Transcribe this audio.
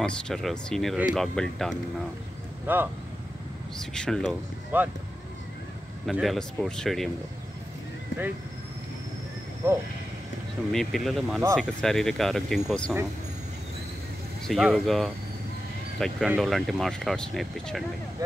Master senior black belt dan శిక్షణలో Nandyal sports స్టేడియంలో. So మీ పిల్లల మానసిక శారీరక ఆరోగ్యం కోసం సో యోగా, తైక్వాండో లాంటి మార్షల్ ఆర్ట్స్ నేర్పించండి.